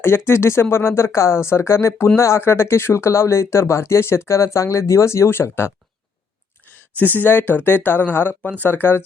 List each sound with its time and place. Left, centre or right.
0.0 s speech: left
6.7 s speech: left